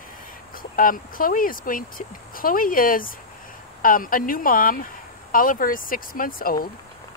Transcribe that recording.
Chloe is a new mom. Oliver is 6 months old.